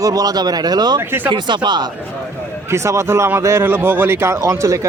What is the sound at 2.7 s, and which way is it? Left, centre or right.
Speech, right.